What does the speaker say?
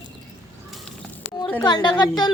మూడు కండగట్టలు.